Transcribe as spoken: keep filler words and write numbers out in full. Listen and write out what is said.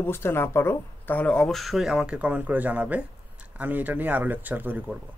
বুঝতে না পারো, তাহলে অবশ্যই আমাকে কমেন্ট করে জানাবে, আমি এটা নিয়ে আরও লেকচার তৈরি করব।